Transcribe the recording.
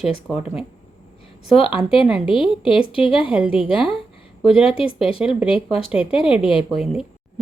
చేసుకోవటమే. సో అంతేనండి, టేస్టీగా హెల్తీగా గుజరాతీ స్పెషల్ బ్రేక్ఫాస్ట్ అయితే రెడీ అయిపోయింది.